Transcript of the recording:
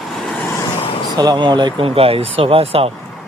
আসসালামু আলাইকুম গাইস, সবাই চাও।